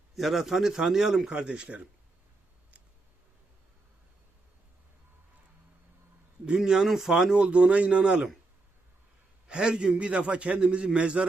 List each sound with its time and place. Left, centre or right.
0.2 s a man's voice: centre
1.3 s a man's voice: centre
6.6 s a man's voice: centre
9.5 s a man's voice: centre